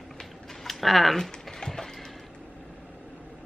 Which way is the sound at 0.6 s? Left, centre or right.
Centre.